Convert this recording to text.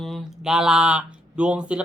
ดาราดวงศิล